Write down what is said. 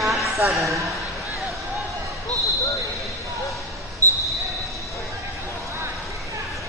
Mat 7.